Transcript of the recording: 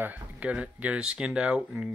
Get it skinned out and